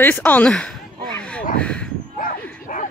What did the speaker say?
To jest on.